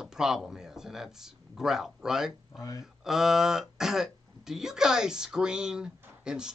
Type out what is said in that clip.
The problem is, and that's grout, right? Right. Do you guys screen and